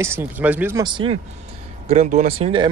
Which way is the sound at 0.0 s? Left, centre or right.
Centre.